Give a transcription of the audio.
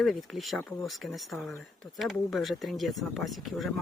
Від кліща полоски не ставили, то це був би вже тріндець на пасіки. Вже.